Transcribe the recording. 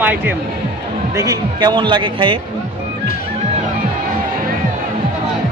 Item, দেখি কেমন লাগে খেয়ে।